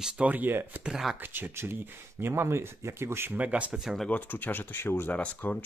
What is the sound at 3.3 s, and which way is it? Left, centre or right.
Speech, right.